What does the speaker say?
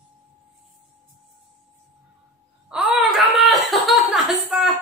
Oh, come on! Asta.